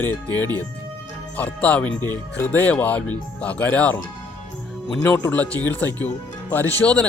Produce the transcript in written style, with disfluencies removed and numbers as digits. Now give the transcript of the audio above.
തേടിയെത്തി. ഭർത്താവിൻ്റെ ഹൃദയവാൽവിൽ തകരാറുണ്ട്. മുന്നോട്ടുള്ള ചികിത്സയ്ക്കോ പരിശോധന.